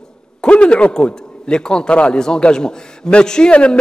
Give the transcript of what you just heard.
كل العقود، les contrats، les engagements. Mačči alamma.